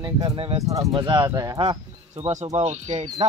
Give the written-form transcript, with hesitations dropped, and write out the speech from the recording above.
करने में थोड़ा मजा आता है। हाँ, सुबह सुबह उठ के इतना।